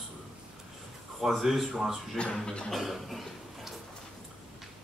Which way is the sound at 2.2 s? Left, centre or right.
Left.